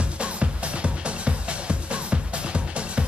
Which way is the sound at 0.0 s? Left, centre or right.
Right.